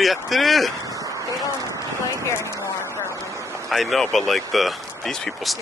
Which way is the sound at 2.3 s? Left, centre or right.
Left.